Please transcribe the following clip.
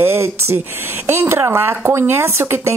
Entra lá, conhece o que tem.